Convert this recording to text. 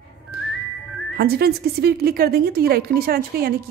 हाँ जी फ्रेंड्स, किसी भी क्लिक कर देंगे तो ये राइट का निशान आ चुका है, यानी कि।